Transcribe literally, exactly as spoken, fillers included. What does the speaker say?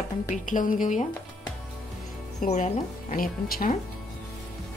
आपण पीठ लावून घेऊया गोळ्याला आणि आपण छान.